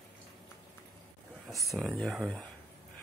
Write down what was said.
Azt mondja, hogy